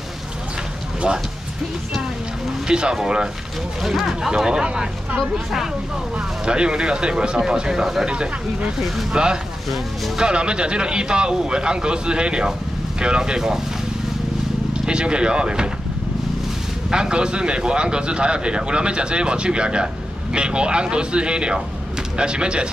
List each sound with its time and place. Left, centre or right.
1.0 s speech: right
2.7 s speech: right
8.7 s speech: centre
9.1 s speech: centre
14.7 s speech: right
16.9 s speech: right